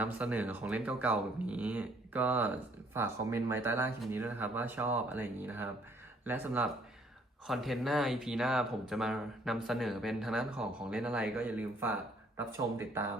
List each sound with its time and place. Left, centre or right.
0.0 s speech: centre